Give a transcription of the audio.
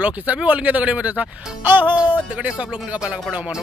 लोग सभी बोलेंगे दगड़े मेरे साथ। ओहो दगड़े सब लोग का पहला कपड़ा मानो।